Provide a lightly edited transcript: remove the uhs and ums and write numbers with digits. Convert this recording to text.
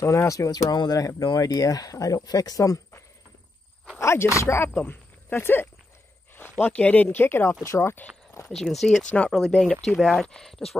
Don't ask me what's wrong with it. I have no idea. I don't fix them. I just scrap them. That's it. Lucky I didn't kick it off the truck. As you can see, it's not really banged up too bad. Just